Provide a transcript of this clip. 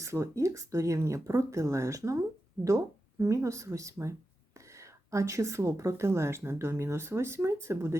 Число х дорівнює протилежному до мінус 8. А число, протилежне до мінус 8, це буде